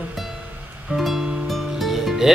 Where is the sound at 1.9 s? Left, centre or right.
Centre.